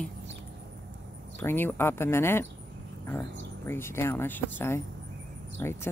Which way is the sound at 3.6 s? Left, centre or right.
Centre.